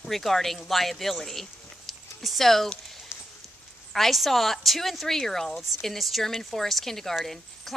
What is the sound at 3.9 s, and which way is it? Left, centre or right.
A woman's voice, centre.